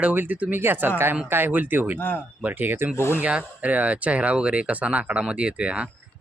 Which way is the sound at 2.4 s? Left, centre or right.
Right.